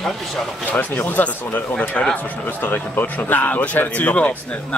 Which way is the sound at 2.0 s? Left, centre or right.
Left.